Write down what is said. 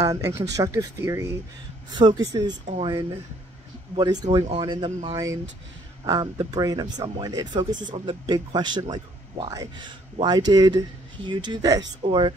And constructive theory focuses on what is going on in the mind, the brain of someone. It focuses on the big question, like, why? Why did you do this? Or